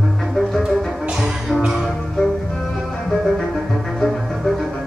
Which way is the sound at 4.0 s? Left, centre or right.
Centre.